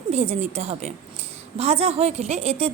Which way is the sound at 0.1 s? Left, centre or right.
Right.